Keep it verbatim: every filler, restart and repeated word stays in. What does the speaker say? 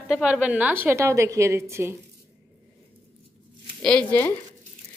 পারবেন না সেটাও দেখিয়ে দিচ্ছি। এই যে।